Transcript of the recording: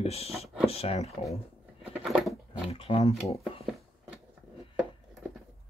This sound hole and clamp up.